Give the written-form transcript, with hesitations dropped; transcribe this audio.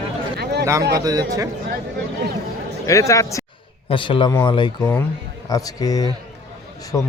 দাম কত যাচ্ছে? এটা চাচ্ছি। আসসালামু আলাইকুম। আজকে সোমবার।